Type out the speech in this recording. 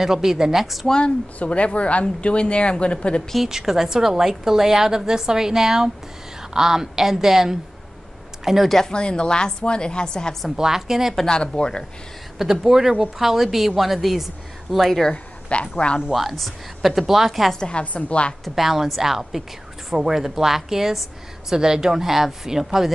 It'll be the next one. So whatever I'm doing there, I'm going to put a peach because I sort of like the layout of this right now. And then I know definitely in the last one, it has to have some black in it, but not a border. But the border will probably be one of these lighter background ones. But the block has to have some black to balance out for where the black is, so that I don't have, probably the